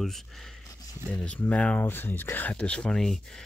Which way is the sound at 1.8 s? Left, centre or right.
Left.